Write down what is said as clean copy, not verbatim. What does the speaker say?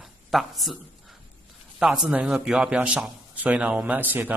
大字。大字呢，因为笔画比较少，所以呢，我们写的。